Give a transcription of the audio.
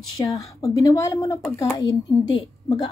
Siya. Pag binawalan mo ng pagkain, hindi.